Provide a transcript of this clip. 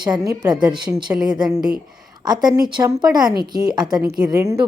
ప్రదర్శించలేదండి. అతన్ని చంపడానికి అతనికి రెండు